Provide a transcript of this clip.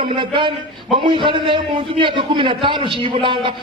Namna gani? Mamwikhale naye munzu miaka 15 shibulanga.